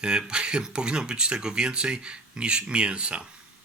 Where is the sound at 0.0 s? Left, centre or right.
Centre.